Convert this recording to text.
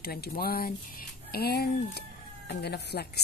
21, and I'm gonna flex.